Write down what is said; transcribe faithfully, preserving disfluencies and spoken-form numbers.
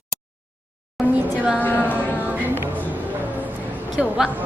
こんにちは。今日は。